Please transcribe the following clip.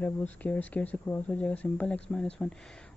वो square square से cross हो जाएगा, simple x minus one.